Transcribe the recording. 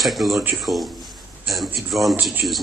Technological advantages.